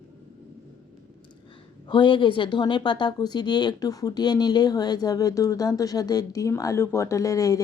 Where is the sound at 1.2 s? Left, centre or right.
Centre.